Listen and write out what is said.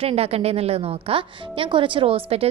ഉണ്ടാക്കണ്ടേന്നുള്ളത് നോക്കാം. ഞാൻ കുറച്ച് റോസ് പെറ്റൽ.